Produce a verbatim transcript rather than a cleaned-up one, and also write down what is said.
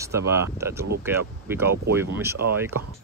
Kestävää. Täytyy lukea, mikä on kuivumisaika.